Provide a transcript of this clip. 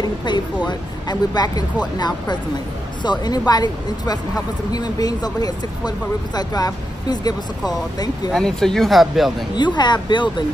Getting paid for it, and we're back in court now presently. So anybody interested in helping some human beings over here at 644 Riverside Drive, please give us a call. Thank you. And it's a UHAB building. UHAB building.